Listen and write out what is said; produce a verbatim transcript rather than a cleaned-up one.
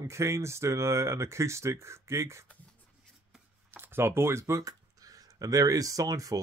Keynes doing a, an acoustic gig. So I bought his book, and there it is signed for.